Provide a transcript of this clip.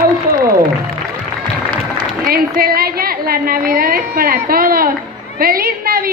Aplauso. En Celaya la Navidad es para todos. ¡Feliz Navidad!